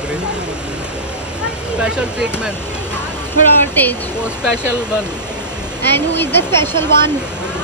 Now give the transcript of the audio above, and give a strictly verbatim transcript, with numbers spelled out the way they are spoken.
Special treatment. थोड़ा और तेज। वो special one. And who is the special one?